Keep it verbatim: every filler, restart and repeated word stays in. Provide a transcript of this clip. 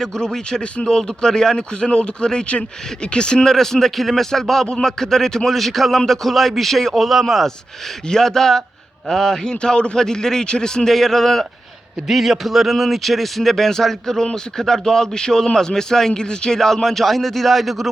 Grubu içerisinde oldukları, yani kuzen oldukları için ikisinin arasında kelimesel bağ bulmak kadar etimolojik anlamda kolay bir şey olamaz. Ya da e, Hint Avrupa dilleri içerisinde yer alan dil yapılarının içerisinde benzerlikler olması kadar doğal bir şey olamaz. Mesela İngilizce ile Almanca aynı dil aile grubu.